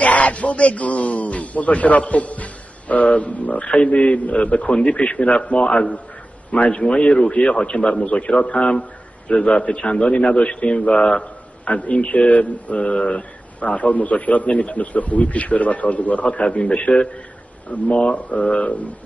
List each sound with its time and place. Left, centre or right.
0.0 s speech: left
6.5 s speech: left
6.8 s a man's voice: left